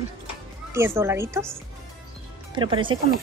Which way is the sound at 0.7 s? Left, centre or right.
Centre.